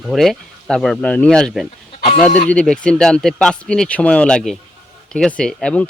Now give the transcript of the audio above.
ভরে তারপর আপনারা নিয়ে আসবেন। আপনাদের যদি ভ্যাকসিনটা আনতে 5 মিনিট সময়ও লাগে, ঠিক আছে, এবং।